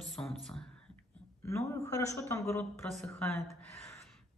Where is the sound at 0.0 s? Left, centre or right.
Centre.